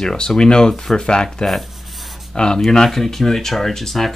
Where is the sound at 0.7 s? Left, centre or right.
Centre.